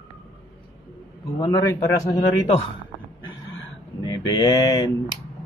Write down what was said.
2-1 na rin, parehas na sila rito. Neben.